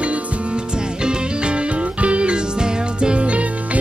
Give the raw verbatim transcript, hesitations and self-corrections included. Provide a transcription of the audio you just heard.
You tight. She's there all day.